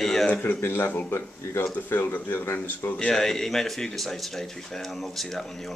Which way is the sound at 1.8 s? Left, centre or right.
Left.